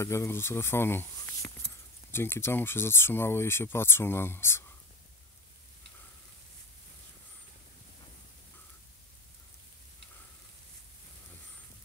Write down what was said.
Gadam do telefonu. Dzięki temu się zatrzymały i się patrzą na nas.